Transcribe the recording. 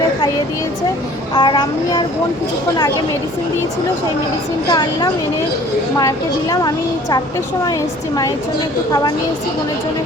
খাইয়ে দিয়েছে। আর আমি আর বোন কিছুক্ষণ আগে মেডিসিন দিয়েছিল, সেই মেডিসিনটা আনলাম, এনে মাকে দিলাম। আমি 4টের সময় এসেছি, মায়ের জন্য একটু খাবার নিয়ে এসেছি, বোনের জন্য।